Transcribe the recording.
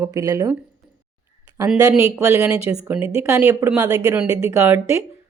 పిల్లలు. అందరినీ ఈక్వల్గానే చూసుకుండిద్ది. కానీ ఎప్పుడు మా దగ్గర ఉండిద్ది కాబట్టి.